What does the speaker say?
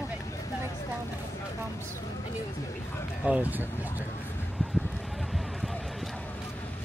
Next time comes. I knew it was gonna be hot. Oh,